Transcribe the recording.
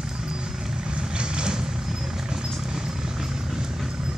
(no speech)